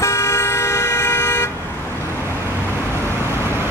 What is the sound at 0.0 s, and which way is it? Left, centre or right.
Toot, left.